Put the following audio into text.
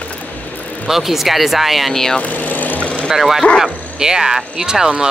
Loki's got his eye on you. You better watch out. Yeah, you tell him,